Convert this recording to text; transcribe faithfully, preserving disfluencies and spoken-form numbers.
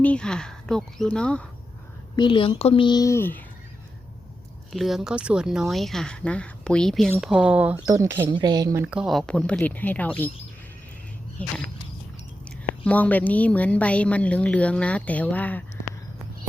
นี่ค่ะ ดกอยู่เนาะ มีเหลืองก็มี เหลืองก็ส่วนน้อยค่ะนะ ปุ๋ยเพียงพอต้นแข็งแรงมันก็ออกผลผลิตให้เราอีก นี่ค่ะ มองแบบนี้เหมือนใบมันเหลืองๆนะ แต่ว่า